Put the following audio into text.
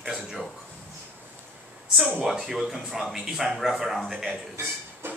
as a joke. So what, he would confront me, if I'm rough around the edges?